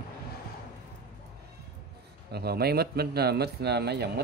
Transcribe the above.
Thường thường mấy mic mic mic mấy dòng mic.